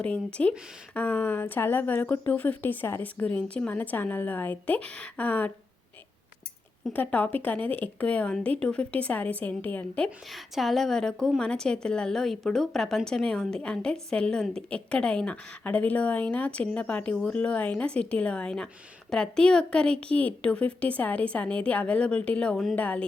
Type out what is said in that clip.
గురించి చాలా వరకు 250 శారీస్ గురించి మన ఛానల్లో అయితే ఇంకా టాపిక్ అనేది ఎక్కువే ఉంది. 250 శారీస్ ఏంటి అంటే చాలా వరకు మన చేతులలో ఇప్పుడు ప్రపంచమే ఉంది. అంటే సెల్ ఉంది. ఎక్కడైనా అడవిలో అయినా, చిన్నపాటి ఊర్లో అయినా, సిటీలో అయినా ప్రతి ఒక్కరికి 250 శారీస్ అనేది అవైలబిలిటీలో ఉండాలి.